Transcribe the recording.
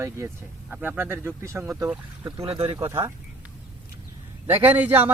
হয়ে গিয়েছে। আপনি আপনাদের যুক্তিসঙ্গত তুলে ধরি কথা। দেখেন, এই যে আমার।